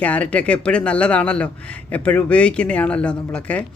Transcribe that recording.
ക്യാരറ്റൊക്കെ എപ്പോഴും നല്ലതാണല്ലോ, എപ്പോഴും ഉപയോഗിക്കുന്നതാണല്ലോ നമ്മളൊക്കെ.